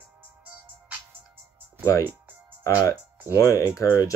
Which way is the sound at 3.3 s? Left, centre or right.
Left.